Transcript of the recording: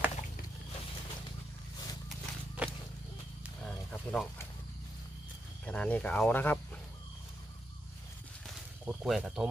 นี่ครับพี่น้อง ขนาดนี้ก็เอานะครับ ขุดกล้วยกะถม